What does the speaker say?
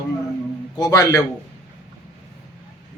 కోబాలు లేవు.